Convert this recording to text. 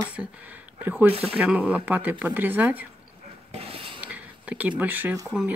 Приходится прямо лопатой подрезать. Такие большие комья.